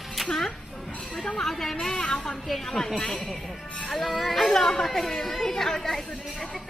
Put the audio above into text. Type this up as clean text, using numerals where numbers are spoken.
ฮะ ไม่ต้องมาเอาใจแม่ เอาความจริงอร่อยไหม อร่อย อร่อยไม่ได้เอาใจคุณแม่